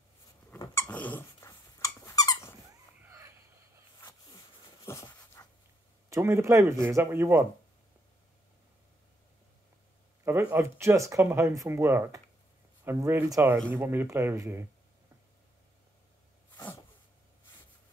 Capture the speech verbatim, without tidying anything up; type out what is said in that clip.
Do you want me to play with you? Is that what you want? I've, I've just come home from work. I'm really tired and you want me to play with you?